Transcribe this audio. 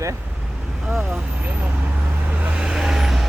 Oo.